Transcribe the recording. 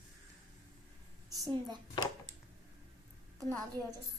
Şimdi bunu alıyoruz.